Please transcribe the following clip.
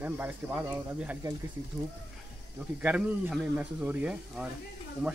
बारिश के बाद, और अभी हल्की हल्की सी धूप जो कि गर्मी हमें महसूस हो रही है और उमस।